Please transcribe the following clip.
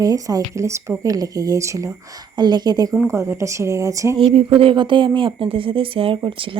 সাইকেলের স্পোকে লেগে গিয়েছিল, আর লেগে দেখুন কতটা ছিঁড়ে গেছে। এই বিপদের কথাই আমি আপনাদের সাথে শেয়ার করছিলাম।